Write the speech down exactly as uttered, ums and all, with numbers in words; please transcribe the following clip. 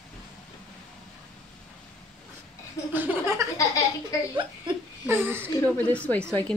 What the heck are you? Now you scoot over this way so I can.